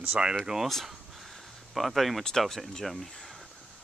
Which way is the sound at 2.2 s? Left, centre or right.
Centre.